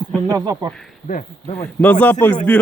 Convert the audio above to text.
На запах. Де? Давай. На запах збігає.